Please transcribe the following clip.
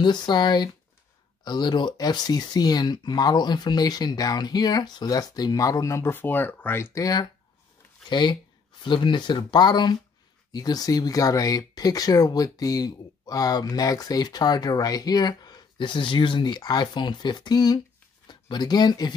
This side, a little FCCN model information down here. So that's the model number for it right there. Okay, flipping it to the bottom, you can see we got a picture with the MagSafe charger right here. This is using the iPhone 15. But again, if